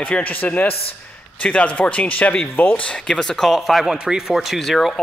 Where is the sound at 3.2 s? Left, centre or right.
Centre.